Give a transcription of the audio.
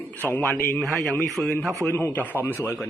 2 วันเองนะฮะยังไม่ฟื้นถ้าฟื้นคงจะฟอร์มสวยกว่า